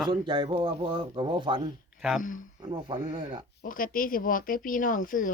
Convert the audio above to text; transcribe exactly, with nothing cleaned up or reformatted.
สนใจเพราะว่าเพราะก็บ่ฝัน ครับ มันบ่ฝันเลยล่ะ ปกติสิบอกแต่พี่น้องซื้อ